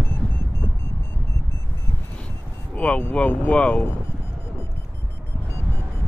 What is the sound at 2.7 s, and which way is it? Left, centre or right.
Speech, centre.